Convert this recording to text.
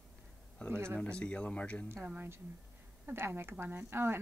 Otherwise known as the yellow margin. Yellow margin. Put the eye makeup on that. Oh, and